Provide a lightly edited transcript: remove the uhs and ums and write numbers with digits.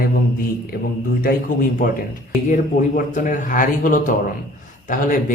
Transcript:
এবং দিক, এবং দুইটাই খুব ইম্পর্টেন্ট। বেগের পরিবর্তনের হারই হলো ত্বরণ। তাহলে।